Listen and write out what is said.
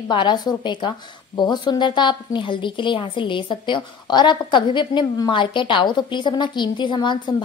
1200 रुपये का। बहुत सुंदर था, आप अपनी हल्दी के लिए यहाँ से ले सकते हो। और आप कभी भी अपने मार्केट आओ तो प्लीज़ अपना कीमती सामान।